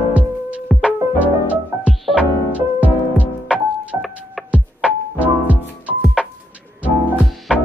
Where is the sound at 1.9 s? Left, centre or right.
Centre.